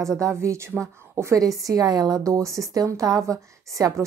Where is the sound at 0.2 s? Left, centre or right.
Right.